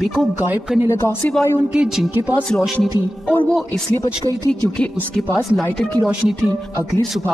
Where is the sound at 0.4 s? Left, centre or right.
Right.